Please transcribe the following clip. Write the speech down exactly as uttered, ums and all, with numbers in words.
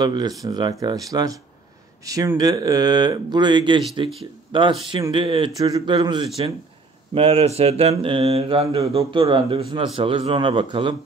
Alabilirsiniz arkadaşlar. Şimdi e, burayı geçtik. Daha şimdi e, çocuklarımız için M R S'den e, randevu, doktor randevusu nasıl alırız ona bakalım.